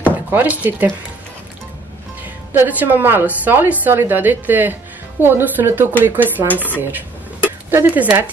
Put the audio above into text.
Da koristite. Dodat ćemo malo soli, soli dodajte u odnosu na to koliko je slan sir. Dodajte zatim